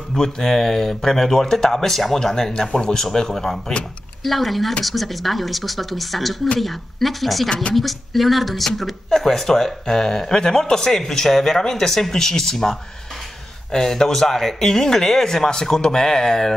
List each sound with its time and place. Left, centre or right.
0.1 s speech: centre
4.2 s speech: centre
7.4 s speech: left
7.7 s speech: centre